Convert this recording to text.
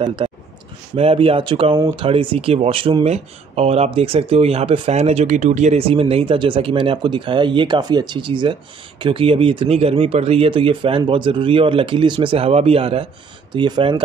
है। मैं अभी आ चुका हूँ थर्ड AC के वॉशरूम में और आप देख सकते हो यहाँ पे फ़ैन है जो कि 2 टियर AC में नहीं था, जैसा कि मैंने आपको दिखाया। ये काफ़ी अच्छी चीज़ है क्योंकि अभी इतनी गर्मी पड़ रही है तो ये फ़ैन बहुत ज़रूरी है और लकीली इसमें से हवा भी आ रहा है, तो ये फ़ैन।